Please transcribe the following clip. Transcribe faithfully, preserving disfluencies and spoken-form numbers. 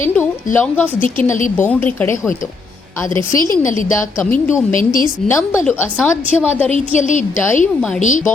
ಚೆಂಡು long of ದಿಕ್ಕಿನಲ್ಲಿ boundary ಕಡೆ ಹೋಯಿತು. ಆದರೆ ಫೀಲ್ಡಿಂಗ್ನಲ್ಲಿದ್ದ ಕಮಿಂಡು ಮೆಂಡಿಸ್ ನಂಬಲು ಅಸಾಧ್ಯವಾದ ರೀತಿಯಲ್ಲಿ ಡೈವ್ ಮಾಡಿ.